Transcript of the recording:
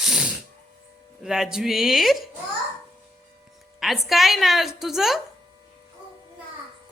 राजवीर, आज काय ना तुझं?